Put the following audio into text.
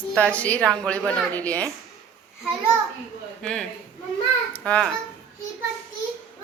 मस्त अशी रांगोळी बनवलेली आहे. हॅलो. हा. ही पट्टी.